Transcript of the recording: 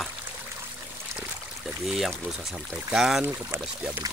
Jadi yang perlu saya sampaikan kepada setiap.